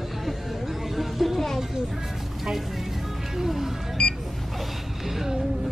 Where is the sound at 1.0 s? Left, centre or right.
Centre.